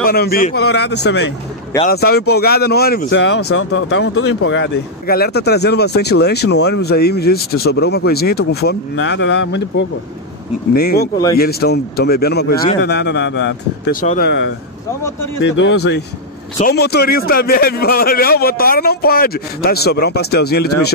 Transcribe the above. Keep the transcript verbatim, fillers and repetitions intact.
Panambi. São coloradas também. Elas estavam empolgadas no ônibus? São, são, estavam tudo empolgadas aí. A galera tá trazendo bastante lanche no ônibus aí, me diz, te sobrou uma coisinha, tô com fome? Nada, nada, muito pouco. Nem... Pouco lanche. E eles estão bebendo uma coisinha? Nada, nada, nada, nada. Pessoal da... Só o motorista. De idoso aí. Só o motorista bebe, falando, não, o motora não pode. Tá, se sobrar um pastelzinho ali, tu me chama.